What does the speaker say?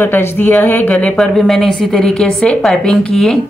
Touch दिया है। गले पर भी मैंने इसी तरीके से पाइपिंग की है।